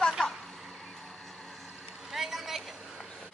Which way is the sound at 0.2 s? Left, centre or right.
Centre.